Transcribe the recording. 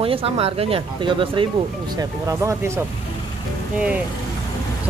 Semuanya sama harganya, 13.000. Buset, murah banget nih sob. Nih.